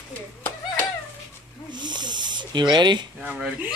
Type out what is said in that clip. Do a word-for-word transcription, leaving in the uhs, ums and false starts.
You ready? Yeah, I'm ready.